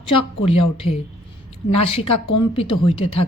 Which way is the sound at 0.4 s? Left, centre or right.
Centre.